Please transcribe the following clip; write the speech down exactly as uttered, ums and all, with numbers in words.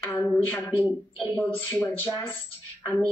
Um, we have been able to adjust. I mean,